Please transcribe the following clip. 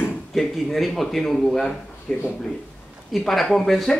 que el kirchnerismo tiene un lugar que cumplir. Y para convencer